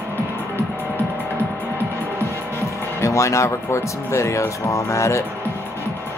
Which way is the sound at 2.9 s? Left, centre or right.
Left.